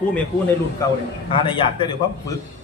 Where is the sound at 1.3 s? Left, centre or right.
Centre.